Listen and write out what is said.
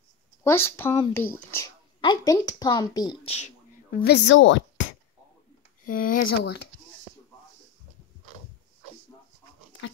West Palm Beach. I've been to Palm Beach. Resort. Resort. I